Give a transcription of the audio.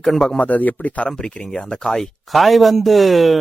பார்க்கும்போது அது எப்படி தரம் பிரிக்கிறீங்க அந்த காய்? காய் வந்து